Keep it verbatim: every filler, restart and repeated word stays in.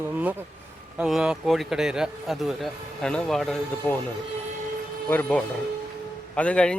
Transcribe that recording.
നിന്ന് അങ്ങ് കോഴിക്കടയിര അതുവരെ ആണ് വാർഡ് ഇത് പോകുന്നത്, ഒരു ബോർഡർ. അത് കഴിഞ്ഞ്.